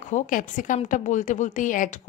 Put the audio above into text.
দেখো ক্যাপসিকামটা বলতে বলতেই অ্যাড।